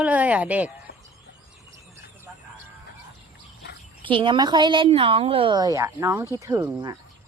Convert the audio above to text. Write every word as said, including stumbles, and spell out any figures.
เลยอ่ะเด็ก ขิงยังไม่ค่อยเล่นน้องเลยอ่ะ น้องคิดถึงอ่ะ